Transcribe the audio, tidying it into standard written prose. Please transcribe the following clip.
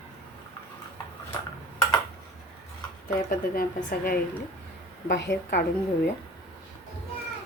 तर या पद्धतीने आपण सगळ्या इडली बाहेर काढून घेऊया.